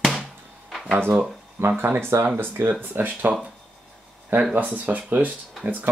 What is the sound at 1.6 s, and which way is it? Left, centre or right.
Speech, right.